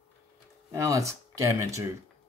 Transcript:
Now let's get him into